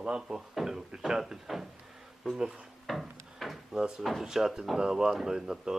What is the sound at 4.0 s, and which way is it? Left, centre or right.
Speech, centre.